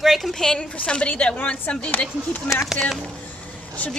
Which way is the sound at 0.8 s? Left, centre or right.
Left.